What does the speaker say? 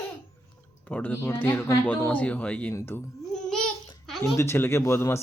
পড়তে পড়তে এরকম বদমাশি হয়, কিন্তু ছেলেকে বদমাশি।